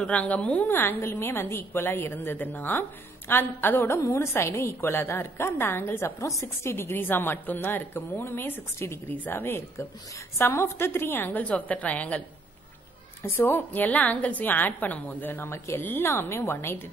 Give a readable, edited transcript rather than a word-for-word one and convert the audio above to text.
சொல்றாங்க? மூணு ஆங்கிளுமே வந்து ஈக்குவலா இருந்ததுன்னா அதோட மூணு சைடும் ஈக்குவலா தான் இருக்கு. அந்த ஆங்கிள்ஸ் அப்புறம் 60 டிகிரிஸா மட்டும்தான் இருக்கு. மூணுமே 60 டிகிரிஸாவே இருக்கு. Sum of the three angles of the triangle. So எல்லா ஆங்கிள்ஸையும் ஆட் பண்ணும்போது நமக்கு எல்லாமே 180.